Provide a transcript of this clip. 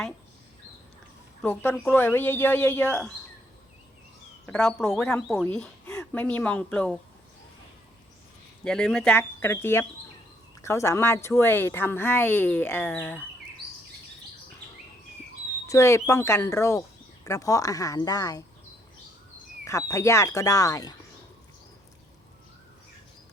ปลูกต้นกล้วยไว้เยอะๆเยอะๆเราปลูกไว้ทำปุ๋ย ไม่มีหมองปลูก อย่าลืมนะจ๊ะกระเจี๊ยบ เขาสามารถช่วยทำให้ ช่วยป้องกันโรคกระเพาะอาหารได้ ขับพยาธิก็ได้